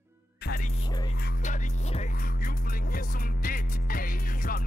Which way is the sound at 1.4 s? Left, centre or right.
Left.